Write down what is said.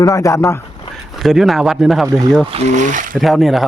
เนาะอาจารย์เนาะ เกิดอยู่หน้าวัดนี่นะครับ เดี๋ยวอยู่แถวนี้แหละครับ